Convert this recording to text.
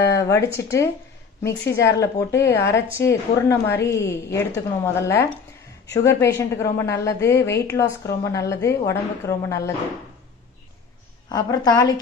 வடிச்சிட்டு மிக்சி ஜாரில் போட்டு அரைச்சி குருணை மாதிரி எடுத்துக்கணும். முதல்ல சுகர் பேஷண்ட்டுக்கு ரொம்ப நல்லது, வெயிட் லாஸ்க்கு ரொம்ப நல்லது, உடம்புக்கு ரொம்ப நல்லது. அப்புறம் தாளிக்க.